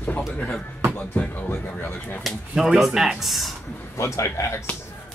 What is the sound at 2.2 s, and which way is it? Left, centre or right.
Speech, centre.